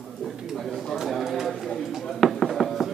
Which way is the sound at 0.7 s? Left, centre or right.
Centre.